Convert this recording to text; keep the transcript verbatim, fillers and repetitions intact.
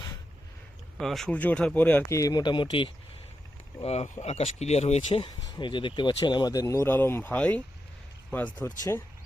সূর্য ওঠার পরে আর কি মোটামুটি আকাশ ক্লিয়ার হয়েছে। এই যে দেখতে পাচ্ছেন আমাদের নূর আলম ভাই মাছ ধরছে।